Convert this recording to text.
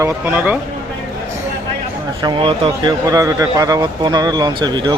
পারাবত 15, সম্ভবত খেপুপাড়া রুটের পারাবত 15 লঞ্চের ভিডিও।